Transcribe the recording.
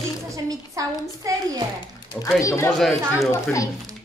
Chcę mieć całą serię. Okej, to może ci odchylimy.